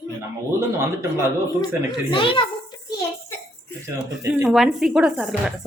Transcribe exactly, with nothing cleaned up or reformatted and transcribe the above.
நம்ம ஊர்ல இருந்து வந்துட்டோம்ல, அது ஒரு புதுசு எனக்கு தெரியாது. முப்பத்தி எட்டு. சரி, முப்பத்தி எட்டு. ஒன் சி கூட சரல.